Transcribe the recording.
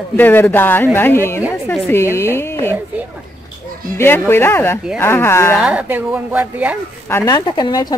De verdad, imagínese, sí. Bien cuidada. Ajá. Cuidada, tengo buen guardián. Anantes que no me ha hecho.